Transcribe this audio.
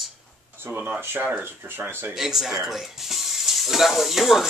So it will not shatter, is what you're trying to say. Exactly. Darren. Is that what you were?